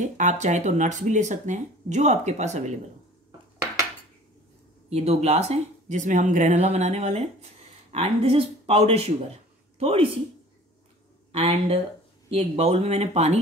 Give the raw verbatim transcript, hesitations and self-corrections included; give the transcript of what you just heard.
आप चाहे तो नट्स भी ले सकते हैं, जो आपके पास अवेलेबल हो। ये दो ग्लास हैं जिसमें हम ग्रेनोला बनाने वाले हैं। And this is powder sugar थोड़ी सी। एंड ये एक बाउल में मैंने पानी।